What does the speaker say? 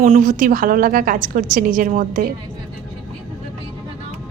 অনুভূতি, ভালো লাগা কাজ করছে নিজের মধ্যে।